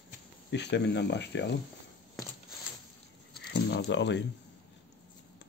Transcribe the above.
İşleminden başlayalım. Şunları da alayım.